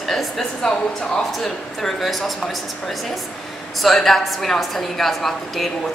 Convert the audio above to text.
Is. This is our water after the reverse osmosis process. So that's when I was telling you guys about the dead water.